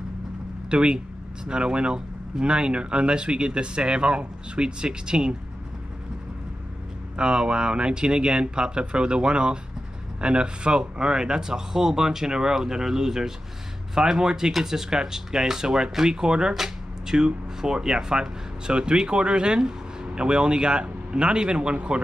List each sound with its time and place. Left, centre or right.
0.7 s speech: right
7.2 s speech: right